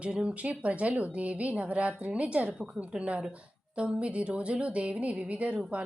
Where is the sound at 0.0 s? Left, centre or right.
Right.